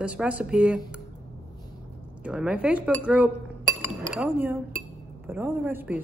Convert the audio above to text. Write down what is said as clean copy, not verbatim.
This recipe, join my Facebook group. I'm telling you, put all the recipes.